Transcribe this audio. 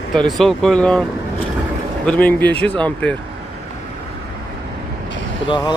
Risol qo'yilgan 1500 amper. Xudo.